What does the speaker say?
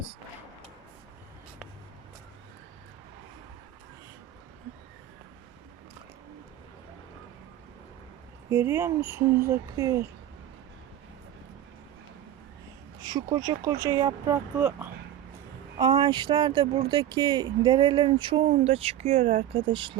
Görüyor musunuz? Akıyor. Şu koca koca yapraklı ağaçlar da buradaki derelerin çoğunda çıkıyor arkadaşlar.